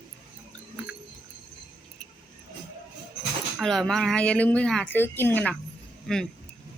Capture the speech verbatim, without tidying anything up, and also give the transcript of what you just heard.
อร่อยมากนะฮะ อย่าลืมไปหาซื้อกินกันนะอืม